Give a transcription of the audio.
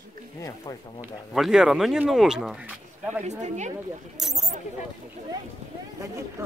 Не, поэтому да. Валера, ну не нужно. Давай,